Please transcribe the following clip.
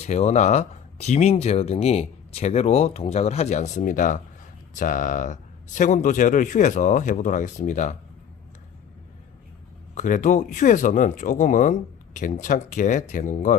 제어나 dimming 제어 등이 제대로 동작을 하지 않습니다. 자, 색온도 제어를 Hue에서 해보도록 하겠습니다. 그래도 Hue에서는 조금은 괜찮게 되는 걸.